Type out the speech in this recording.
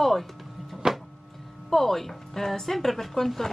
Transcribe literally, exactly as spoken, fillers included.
Poi, poi eh, sempre per quanto